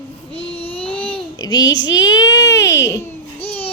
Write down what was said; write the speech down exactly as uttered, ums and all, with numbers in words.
Rishi.